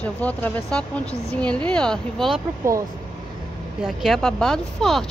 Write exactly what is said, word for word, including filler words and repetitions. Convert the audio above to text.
Eu vou atravessar a pontezinha ali, ó, e vou lá pro posto. E aqui é babado forte.